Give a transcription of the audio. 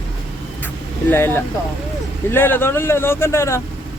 ഇല്ല ഇല്ല ഇല്ല ഇല്ല, തൊടല്ലേ, നോക്കണ്ടാടാ.